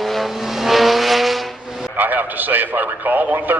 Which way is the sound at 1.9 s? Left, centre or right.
Right.